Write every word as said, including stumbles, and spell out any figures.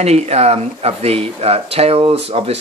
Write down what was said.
Many um, of the uh, tales, obviously.